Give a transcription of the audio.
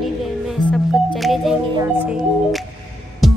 थोड़ी देर में सब कुछ चले जाएंगे यहाँ से।